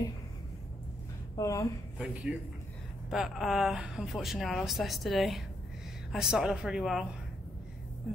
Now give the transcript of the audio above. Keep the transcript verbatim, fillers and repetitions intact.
Well done. Thank you. But uh, unfortunately I lost yesterday. I started off really well.